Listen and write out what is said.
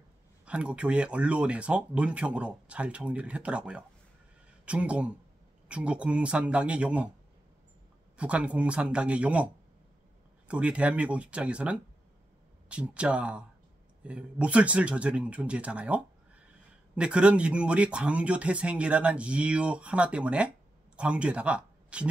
한국 교회 언론에서 논평으로 잘 정리를 했더라고요. 중공, 중국 공산당의 영웅, 북한 공산당의 영웅. 우리 대한민국 입장에서는 진짜 몹쓸 짓을 저지른 존재잖아요. 근데 그런 인물이 광주 태생이라는 이유 하나 때문에 광주에다가